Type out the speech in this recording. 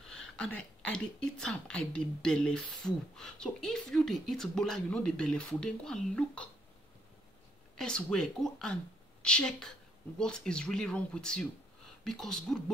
And I dey eat am, I dey belle full. So if you dey eat gbola, you no dey belle full, then go and look elsewhere. Go and check what is really wrong with you. Because good.